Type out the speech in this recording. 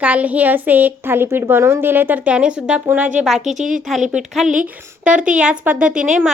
काल हे असे एक थालीपीठ बनवून दिले, तर त्याने सुद्धा पुन्हा जे बाकीची जी थालीपीठ खाल्ली तर ती याच पद्धतीने.